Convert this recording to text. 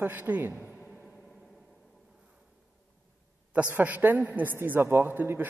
Verstehen. Das Verständnis dieser Worte, liebe